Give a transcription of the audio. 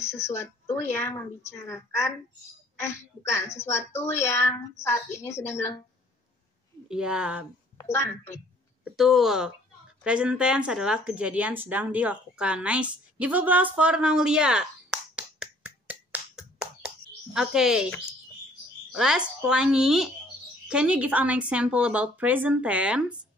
Sesuatu yang membicarakan, eh bukan, sesuatu yang saat ini sedang dilakukan. Ya, betul. Present tense adalah kejadian sedang dilakukan. Nice. Give applause for Naulia. Oke. Last, Pelangi. Can you give an example about present tense?